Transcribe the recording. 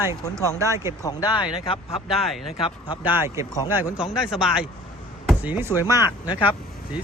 ขนของได้เก็บของได้นะครับ พับได้นะครับ พับได้เก็บของได้ขนของได้สบาย สีนี้สวยมากนะครับ สี